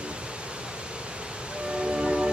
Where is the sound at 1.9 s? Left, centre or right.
Right.